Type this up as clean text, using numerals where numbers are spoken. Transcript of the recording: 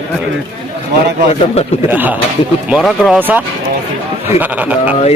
മൊറ ക്രോസാ.